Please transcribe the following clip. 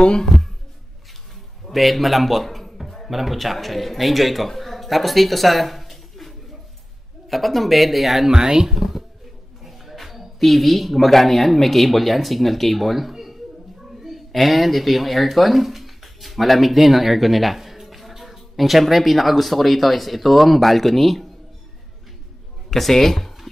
Bed, malambot. Malambot siya actually. Na-enjoy ko. Tapos dito sa tapat ng bed, ayan, may TV. Gumagana yan. May cable yan. Signal cable. And ito yung aircon. Malamig din ang aircon nila. And syempre, yung pinakagusto ko rito is itong balcony. Kasi,